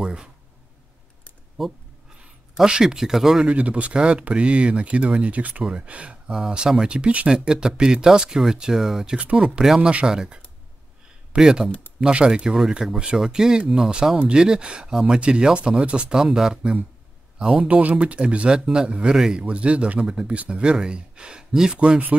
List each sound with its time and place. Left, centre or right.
0.0 s a sound: centre
1.6 s speech: centre
3.4 s speech: right
10.0 s speech: centre
16.2 s speech: centre
17.6 s speech: right; by 19.4 s centre
19.4 s speech: right
21.7 s speech: right